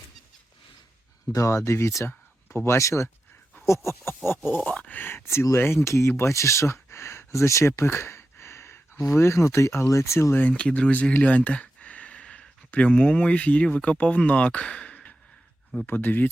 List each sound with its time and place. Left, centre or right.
1.3 s speech: left
4.6 s speech: centre
4.9 s speech: left
7.8 s a sound: left
9.0 s speech: left
10.6 s speech: centre
15.9 s speech: left